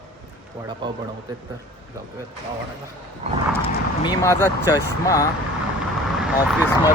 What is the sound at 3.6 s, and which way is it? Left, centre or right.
Speech, centre.